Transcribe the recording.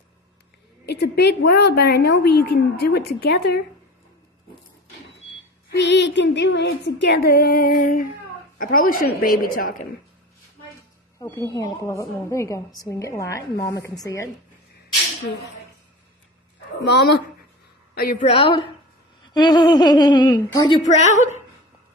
It's a big world, but I know we can do it together. We can do it together. I probably shouldn't baby talk him. Open your hand up a little bit more. There you go. So we can get light and Mama can see it. Mama, are you proud? Are you proud?